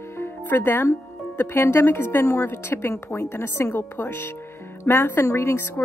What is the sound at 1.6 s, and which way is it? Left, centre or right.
A woman's voice, left.